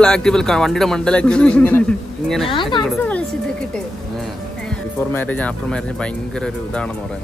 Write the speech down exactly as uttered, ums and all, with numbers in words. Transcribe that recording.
ആക്റ്റീവിൽ വണ്ടിയുടെ മണ്ടയിലേക്ക് ഇങ്ങനെ ഇങ്ങനെ. Before marriage after marriage ഭയങ്കര ഒരു ഇതാണെന്ന് പറയുന്നത്.